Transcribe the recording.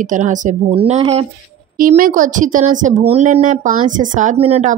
तरह से भूनना है। कीमे को अच्छी तरह से भून लेना है। 5 से 7 मिनट।